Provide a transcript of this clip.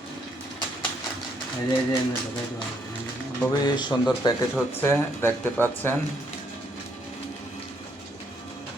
খুবই সুন্দর প্যাকেট হচ্ছে, দেখতে পাচ্ছেন।